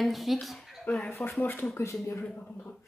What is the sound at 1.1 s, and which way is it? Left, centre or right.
Speech, left.